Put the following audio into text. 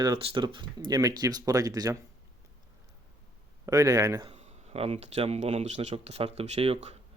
Atıştırıp yemek yiyip spora gideceğim. Öyle yani. Anlatacağım, bunun dışında çok da farklı bir şey yok.